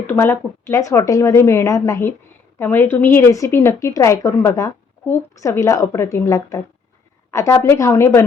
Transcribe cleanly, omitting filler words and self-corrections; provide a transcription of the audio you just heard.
तुम्हाला कुठल्याच हॉटेलमध्ये मिळणार नाहीत, त्यामुळे तुम्ही ही रेसिपी नक्की ट्राय करून बघा, खूप चवीला अप्रतिम लागतात. आता आपले घावणे.